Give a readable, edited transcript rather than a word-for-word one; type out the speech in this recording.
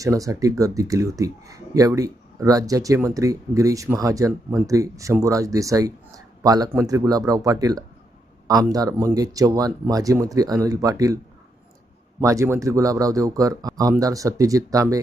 दर्शनासाठी गर्दी केली होती. यावेळी राज्याचे मंत्री गिरीश महाजन, मंत्री शंभूराज देसाई, पालकमंत्री गुलाबराव पाटील, आमदार मंगेश चव्हाण, माजी मंत्री अनिल पाटील, माजी मंत्री गुलाबराव देवकर, आमदार सत्यजित तांबे.